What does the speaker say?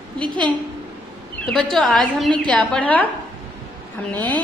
लिखें। तो बच्चों, आज हमने क्या पढ़ा? हमने